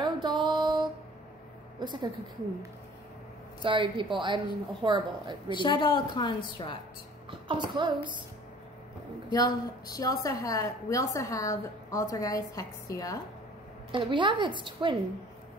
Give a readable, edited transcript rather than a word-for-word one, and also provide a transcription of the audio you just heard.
Doll looks like a cocoon. Sorry, people, I'm horrible at reading. Shaddoll Construct. I was close. We also have Altergeist Hexstia. And we have its twin.